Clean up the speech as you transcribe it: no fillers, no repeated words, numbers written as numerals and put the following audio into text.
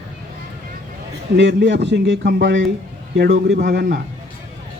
नेरली, अपशिंगे, खंबाळे या डोंगरी भागांना.